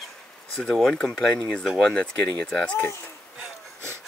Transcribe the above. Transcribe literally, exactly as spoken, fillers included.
So the one complaining is the one that's getting its ass kicked.